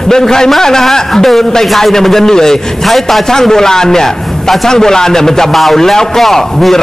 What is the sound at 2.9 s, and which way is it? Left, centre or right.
Speech, centre.